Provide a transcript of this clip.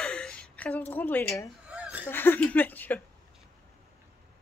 Gaat op de grond liggen. Met je.